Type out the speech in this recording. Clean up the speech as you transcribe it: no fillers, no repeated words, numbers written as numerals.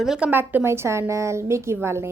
Welcome back to my channel. మీకు ఇవాళ.